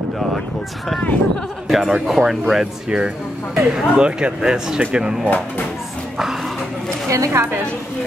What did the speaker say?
The dog holds tight. Got our cornbreads here. Look at this chicken and waffles. And the cabbage.